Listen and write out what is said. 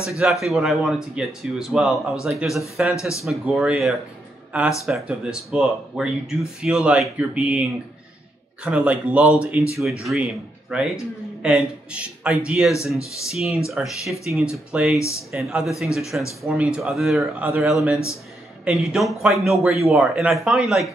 That's exactly what I wanted to get to as well. I was like, there's a phantasmagoric aspect of this book where you do feel like you're being kind of like lulled into a dream, right? And ideas and scenes are shifting into place and other things are transforming into other elements, and you don't quite know where you are. And I find like